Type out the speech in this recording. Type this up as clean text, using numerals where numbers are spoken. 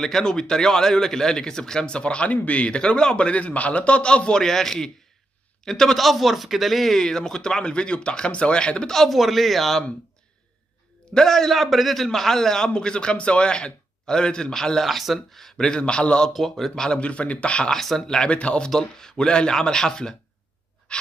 اللي كانوا بيتريقوا عليا يقول لك الأهلي كسب 5، فرحانين بايه؟ ده كانوا بيلعبوا بلديه المحلة. انت هتأفور يا أخي، انت بتأفور في كده ليه؟ لما كنت بعمل فيديو بتاع 5-1 بتأفور ليه يا عم؟ ده الأهلي لعب بلديه المحلة يا عم وكسب 5-1. على بلديه المحلة أحسن، بلديه المحلة أقوى، بلديه المحلة المدير الفني بتاعها أحسن، لعبتها أفضل، والأهلي عمل حفلة.